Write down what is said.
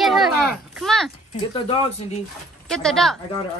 Get her. Come on. Get the dog, Cindy. Get the dog. I got her.